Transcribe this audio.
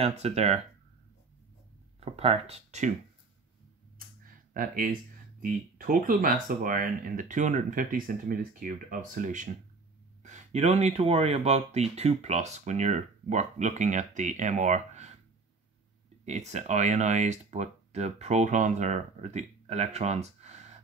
Answer there for part 2. That is the total mass of iron in the 250 centimeters cubed of solution. You don't need to worry about the 2 plus when you're looking at the MR. It's ionized, but the protons or the electrons.